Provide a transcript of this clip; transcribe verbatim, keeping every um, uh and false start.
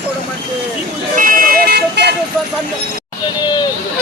అంటే.